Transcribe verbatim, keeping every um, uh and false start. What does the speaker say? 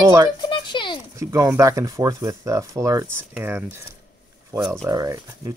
Full art. Connection. Keep going back and forth with uh, full arts and foils. All right. New